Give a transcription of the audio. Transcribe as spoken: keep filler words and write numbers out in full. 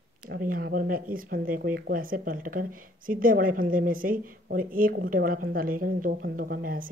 अब यहाँ पर मैं इस फंदे को एक को ऐसे पलट कर सीधे वाले फंदे में से ही और एक उल्टे वाला फंदा लेकर इन दो फंदों का मैं ऐसे।